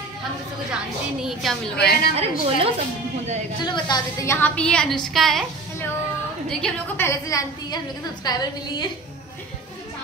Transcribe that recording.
हम किसी को जानते नहीं, क्या मिलवा है। अरे बोलो, सब हो जाएगा। चलो बता देते हैं। यहाँ पे ये अनुष्का है। हेलो। जो कि हम लोग को पहले से जानती है, हम लोग को सब्सक्राइबर मिली है।